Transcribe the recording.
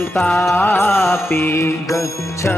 Tapi. ગચ્છ.